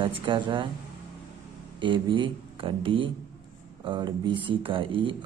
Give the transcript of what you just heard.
Touch कर रहा है, AB का D और BC का E।